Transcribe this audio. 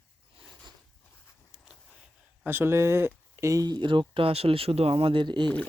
আসলে এই রোগটা আসলে শুধু আমাদের এই